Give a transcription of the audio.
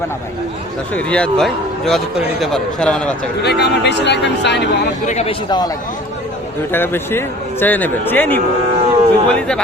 না ভাই। দর্শক, রিয়াদ ভাই যোগাযোগ করে নিতে পারেন, সেরা মানে বাচ্চা। 2 টাকা আমার বেশি লাগবে, আমি চাই নিবো, আমার 2 টাকা বেশি দেওয়া লাগবে। 2 টাকা বেশি চেয়ে নেবেন। চেয়ে নিবো, তুই বলি যে।